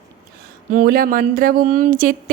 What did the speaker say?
മൂലമന്ത്രവും.